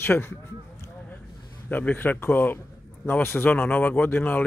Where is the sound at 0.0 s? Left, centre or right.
Left.